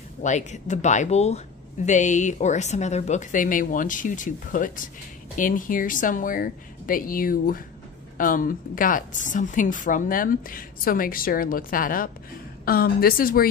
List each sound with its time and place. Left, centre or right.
0.2 s a woman's voice: left